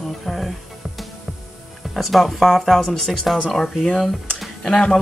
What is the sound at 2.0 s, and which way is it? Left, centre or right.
Speech, centre.